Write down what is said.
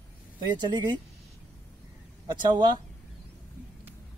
तो ये चली गई, अच्छा हुआ।